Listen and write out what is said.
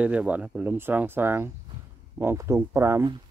ទេបាទព្រលឹមស្រាងស្រាងម៉ោងខ្ទង់5។